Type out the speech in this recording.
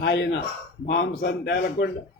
ఆయన మాంసం తేలకుండా.